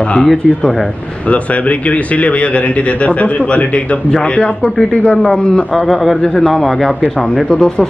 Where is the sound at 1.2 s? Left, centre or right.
Left.